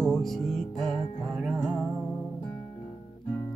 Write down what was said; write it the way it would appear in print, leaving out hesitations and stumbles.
したから。